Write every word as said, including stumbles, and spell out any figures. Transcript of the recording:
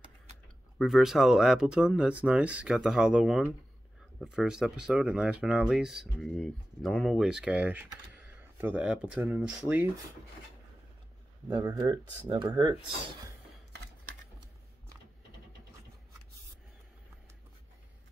Reverse Holo Appletun, that's nice. Got the holo one, the first episode, and last but not least, mm, normal Whiscash. Throw the Appletun in the sleeve. Never hurts, never hurts.